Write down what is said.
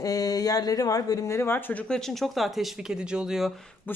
Yerleri var, bölümleri var. Çocuklar için çok daha teşvik edici oluyor bu.